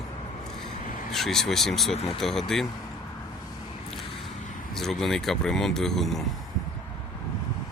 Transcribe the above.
6800 мотогодин. Зроблений капремонт двигуну.